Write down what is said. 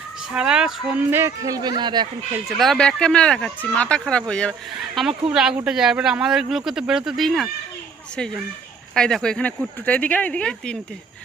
সারা সন্ধে খেলবে না, আর এখন খেলছে। দাঁড়া, ব্যাক ক্যামেরা দেখাচ্ছি, মাথা খারাপ হয়ে যাবে আমার, খুব রাগ উঠে যায়। এবার আমাদেরগুলোকে তো বেরোতে দিই না, সেই জন্য। এই দেখো এখানে কুট্টুটা, এদিকে এদিকে, এই তিনটে।